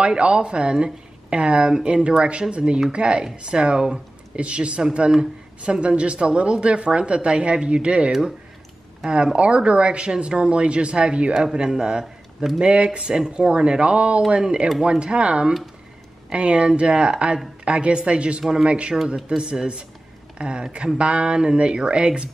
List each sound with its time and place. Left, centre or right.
0.0 s a woman's voice: right
9.1 s a woman's voice: right
11.5 s a woman's voice: centre
18.4 s speech: centre
18.7 s a woman's voice: right